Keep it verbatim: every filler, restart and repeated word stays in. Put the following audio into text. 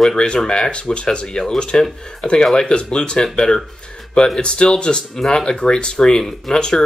Razr Maxx, which has a yellowish tint. I think I like this blue tint better, but it's still just not a great screen. I'm not sure.